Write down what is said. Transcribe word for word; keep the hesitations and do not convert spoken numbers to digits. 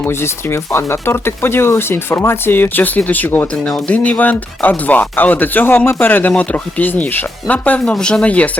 Зі стрімів Анна Тортик поділилася інформацією, що слід очікувати не один івент, а два. Але до цього ми перейдемо трохи пізніше. Напевно, вже не є.